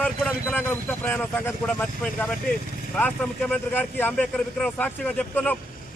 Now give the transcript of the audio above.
కూడా వికలాంగుల ఉచిత ప్రయాణం సంగతి కూడా మర్చిపోయింది. కాబట్టి రాష్ట్ర ముఖ్యమంత్రి గారికి అంబేద్కర్ విగ్రహం సాక్షిగా చెప్తున్నాం.